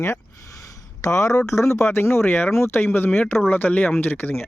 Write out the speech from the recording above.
தார் ரோட்லேருந்து பார்த்தீங்கன்னா ஒரு 250 மீட்டர் உள்ள தள்ளி அமைஞ்சிருக்குதுங்க.